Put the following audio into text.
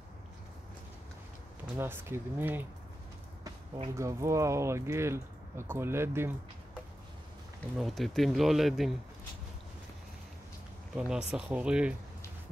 פנס קדמי, אור גבוה, אור רגיל, הכל לדים, המאותתים לא לדים. פנס אחורי.